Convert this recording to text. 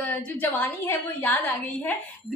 जो जवानी है वो याद आ गई है।